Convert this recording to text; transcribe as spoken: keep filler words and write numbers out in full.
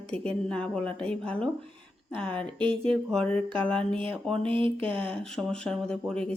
থেকে না বলাটাই ভালো। আর এই যে ঘরের কালার নিয়ে অনেক সমস্যার মধ্যে পড়ে গেছি।